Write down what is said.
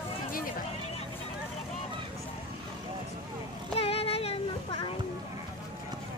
Begini, Pak. Ya, ya, ya, ya, nampak air.